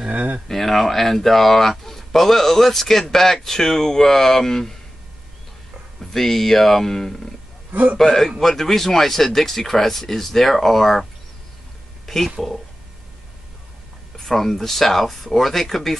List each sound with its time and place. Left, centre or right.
0.1 s a sound: right
0.5 s speech: centre
5.9 s speech: centre
7.7 s a man's voice: right
8.0 s speech: centre
12.1 s speech: centre
14.1 s speech: centre